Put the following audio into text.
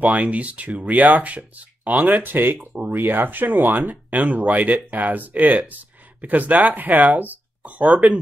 Combine these two reactions. I'm going to take reaction 1 and write it as is, because that has carbon